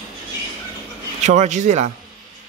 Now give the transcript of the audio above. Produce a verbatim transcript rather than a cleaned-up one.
小孩几岁了？